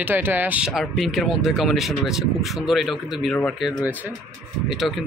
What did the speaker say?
এটা অ্যাশ আর পিঙ্কের মধ্যে কম্বিনেশন রয়েছে, খুব সুন্দর। এটাও কিন্তু মিরর ওয়ার্কের রয়েছে, এটাও কিন্তু।